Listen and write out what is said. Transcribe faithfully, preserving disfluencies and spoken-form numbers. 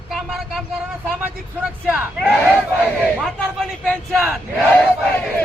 कामगार कामगारांना सामाजिक सुरक्षा, म्हातारपणी पेन्शन.